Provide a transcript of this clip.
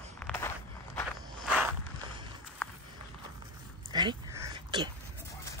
Ready? Get it.